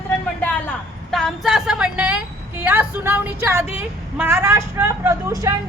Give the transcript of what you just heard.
मंडळाला. तर आमचं असं म्हणणं आहे की या सुनावणीच्या आधी महाराष्ट्र प्रदूषण